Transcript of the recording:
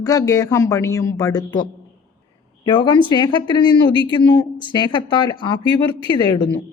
സ്വർഗഗേഹം പണിയും പടുത്വം. ലോകം സ്നേഹത്തിൽ നിന്നുദിക്കുന്നു, സ്നേഹത്താൽ അഭിവൃദ്ധി തേടുന്നു.